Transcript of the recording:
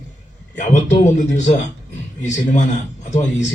ಯಾವತ್ತೋ ಒಂದು ದಿವಸ ಈ ಸಿನಿಮಾನ ಅಥವಾ ಈ.